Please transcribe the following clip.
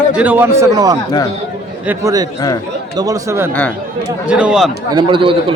0171 848 77 01। এই নম্বরে যোগাযোগ করলে।